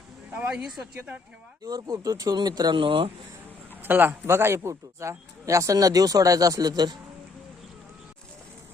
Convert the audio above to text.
तेव्हा ही स्वच्छता ठेवा. नदीवर फोटो ठेवून मित्रांनो, चला बघा हे फोटो. हे असं नदीवर सोडायचं असलं तर.